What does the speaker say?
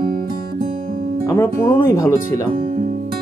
আমরা পুরনোই ভালো ছিলাম।